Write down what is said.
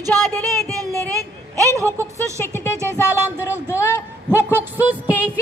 Mücadele edenlerin en hukuksuz şekilde cezalandırıldığı hukuksuz keyfi.